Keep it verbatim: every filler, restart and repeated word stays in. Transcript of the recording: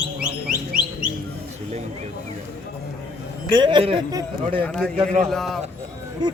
ನೋಡಿ.